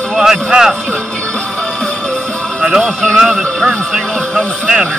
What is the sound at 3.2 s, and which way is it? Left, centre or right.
Speech, centre.